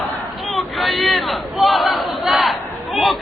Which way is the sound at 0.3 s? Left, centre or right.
Centre.